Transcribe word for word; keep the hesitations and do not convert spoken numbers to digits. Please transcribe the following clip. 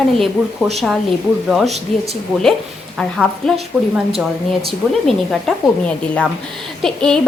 লেবুর খোসা, লেবুর রস দিয়েছি বলে আর হাফ গ্লাস পরিমাণ জল নিয়েছি বলে ভিনিগারটা কমিয়ে দিলাম। তো এই।